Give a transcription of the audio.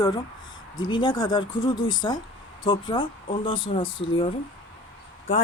Dibine kadar kuruduysa toprağı ondan sonra suluyorum.